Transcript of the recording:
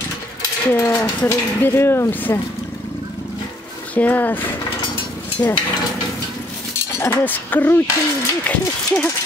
Сейчас разберемся. Сейчас. Сейчас. Раскрутим, выкрутим.